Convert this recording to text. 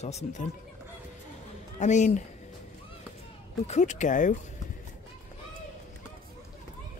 Or something. I mean, we could go.